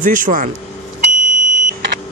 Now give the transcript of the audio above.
This one.